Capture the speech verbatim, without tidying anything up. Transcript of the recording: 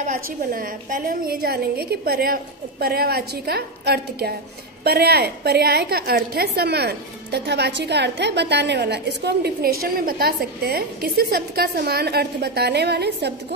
पर्यायवाची बनाया। पहले हम ये जानेंगे कि पर्या पर्यायवाची का अर्थ क्या है। पर्याय पर्याय का अर्थ है समान तथा वाची का अर्थ है बताने वाला। इसको हम डिफिनेशन में बता सकते हैं, किसी शब्द का समान अर्थ बताने वाले शब्द को।